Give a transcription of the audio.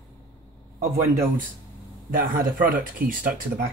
of Windows that had a product key stuck to the back.